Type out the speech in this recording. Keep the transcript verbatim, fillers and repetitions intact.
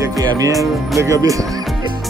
Le queda miedo. Le queda miedo.